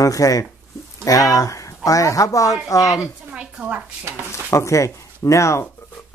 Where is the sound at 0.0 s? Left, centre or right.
Left.